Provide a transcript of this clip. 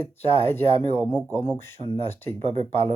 চায় যে আমি অমুক অমুক সন্ন্যাস ঠিকভাবে পালন।